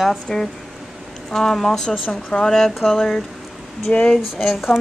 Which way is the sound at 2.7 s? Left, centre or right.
Centre.